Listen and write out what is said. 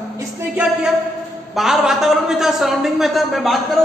इसने क्या किया, बाहर वातावरण में था, सराउंडिंग में था, मैं बात कर रहा हूं।